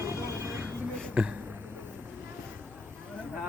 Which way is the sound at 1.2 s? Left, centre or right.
Right.